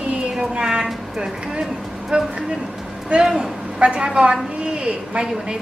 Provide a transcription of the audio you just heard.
มีโรงงานเกิดขึ้นเพิ่มขึ้น ซึ่งประชากรที่มาอยู่ใน